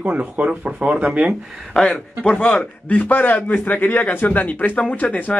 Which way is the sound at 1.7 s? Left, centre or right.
Centre.